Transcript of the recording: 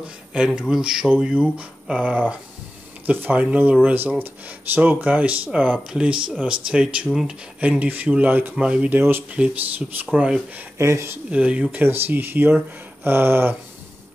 And we'll show you the final result. So guys, please stay tuned, and if you like my videos, please subscribe. As you can see here,